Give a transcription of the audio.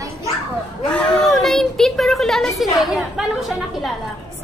19 po. Wow, 19! Pero kilala si Lea. Paano mo siya nakilala?